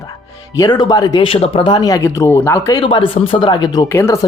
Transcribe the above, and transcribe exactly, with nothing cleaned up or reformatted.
ಎರಡು ಬಾರಿ ದೇಶದ ಪ್ರಧಾನಿಯಾಗಿದ್ರು, ನಾಲ್ಕೈದು ಬಾರಿ ಸಂಸದರಾಗಿದ್ರು, ಕೇಂದ್ರ.